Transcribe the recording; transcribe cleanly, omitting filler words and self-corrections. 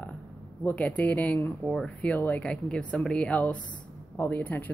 look at dating or feel like I can give somebody else all the attention.